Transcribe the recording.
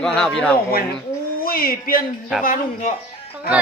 ของเฮาพี่น้องผม อุ้ย เปลี่ยน ครับ มาลุงเถอะ